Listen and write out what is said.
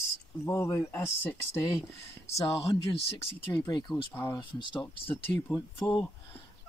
Volvo S60, it's 163 brake horsepower from stock. It's the 2.4.